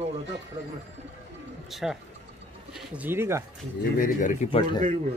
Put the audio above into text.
अच्छा, जीरी का? ये मेरे घर की पट है।